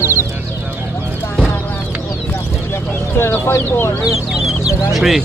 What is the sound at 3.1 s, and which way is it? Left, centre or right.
Speech, left.